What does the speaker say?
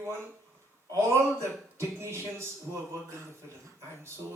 All the technicians who have worked in the film, I am so